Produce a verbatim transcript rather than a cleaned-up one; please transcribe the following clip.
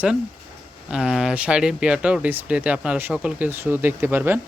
ষাট এম্পিয়ারটাও ডিসপ্লেতে আপনারা সকল কিছু দেখতে পারবেন।